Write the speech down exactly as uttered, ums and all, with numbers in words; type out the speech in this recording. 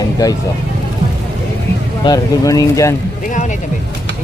Ayan guys, oh. Sir, good morning dyan. Ringaw na ito, be.